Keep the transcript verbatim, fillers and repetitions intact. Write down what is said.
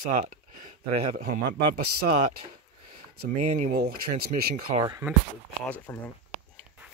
Passat that I have at home. My, my Passat, it's a manual transmission car. I'm gonna pause it for a moment.